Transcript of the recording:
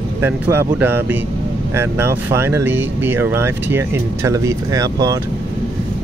Then to Abu Dhabi, and now finally we arrived here in Tel Aviv Airport.